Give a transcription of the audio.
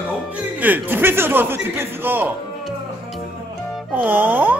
예, 디펜스가 좋았어요, 디펜스가. 어?